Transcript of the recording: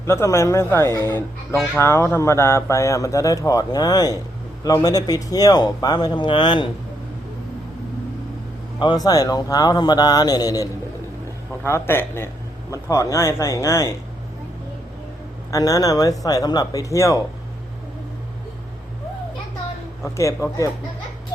แล้วทำไมไม่ใส่ รองเท้าธรรมดาไปอ่ะ มันจะได้ถอดง่าย เราไม่ได้ไปเที่ยวป้าไปทำงาน เอาใส่รองเท้าธรรมดาเนี่ยเนี่ยเนี่ย รองเท้าแตะเนี่ย มันถอดง่ายใส่ง่าย อันนั้นน่ะไว้ใส่สำหรับไปเที่ยว เอาเก็บเอาเก็บ